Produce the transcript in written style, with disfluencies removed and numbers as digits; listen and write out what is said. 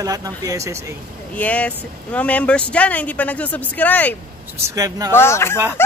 Lahat ng PSSA. Yes. Yung mga members dyan na hindi pa nagsusubscribe. Subscribe na kayo. Aba.